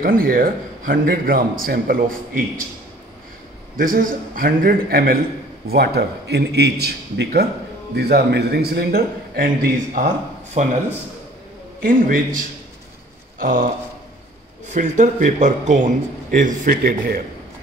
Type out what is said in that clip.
Taken here 100 gram sample of each. This is 100 ml water in each beaker. These are measuring cylinder and these are funnels in which a filter paper cone is fitted here.